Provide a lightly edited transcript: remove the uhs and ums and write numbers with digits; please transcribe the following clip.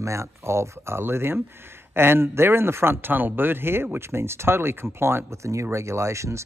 Amount of lithium. And they're in the front tunnel boot here, which means totally compliant with the new regulations.